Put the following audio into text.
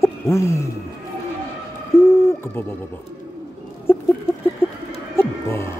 اوه كبا بابا.